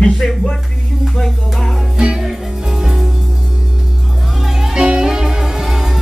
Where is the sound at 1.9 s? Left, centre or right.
Centre.